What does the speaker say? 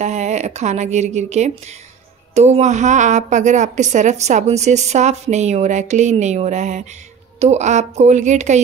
है खाना गिर गिर के, तो वहाँ आप अगर आपके सर्फ साबुन से साफ़ नहीं हो रहा है, क्लीन नहीं हो रहा है, तो आप कोलगेट का।